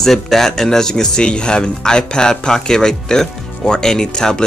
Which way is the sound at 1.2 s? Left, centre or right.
Left.